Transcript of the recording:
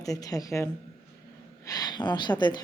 থাকেন, আমার সাথে।